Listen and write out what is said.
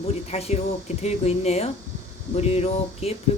물이 다시 이렇게 들고 있네요. 물이 이렇게.